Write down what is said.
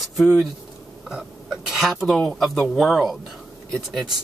Food capital of the world. It's